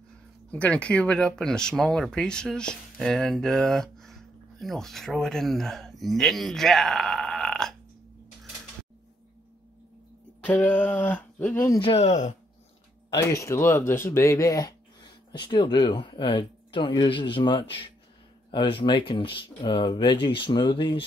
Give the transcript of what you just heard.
I'm going to cube it up into smaller pieces, and then we'll throw it in the Ninja. Ta-da! The Ninja! I used to love this baby. I still do. I don't use it as much. I was making veggie smoothies.